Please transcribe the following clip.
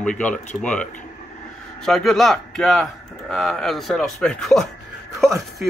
We got it to work. So good luck. As I said, I've spent quite a few.